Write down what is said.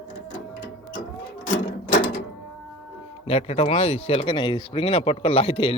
నెట్టడమా? ఈ చిలకనే, ఈ స్ప్రింగ్ని పట్టుకొని లాగితే.